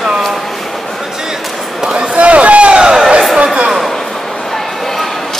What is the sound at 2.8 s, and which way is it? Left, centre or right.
Crowd, right.